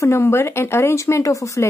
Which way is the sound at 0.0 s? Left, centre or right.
Left.